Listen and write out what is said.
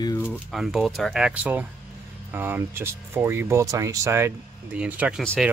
To unbolt our axle, just 4 U-bolts on each side. The instructions say to